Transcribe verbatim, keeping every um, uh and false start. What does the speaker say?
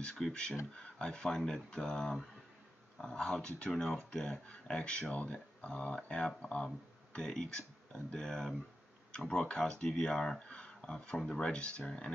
Description, I find that uh, uh, how to turn off the actual uh, app, um, the X, the um, broadcast D V R uh, from the register. And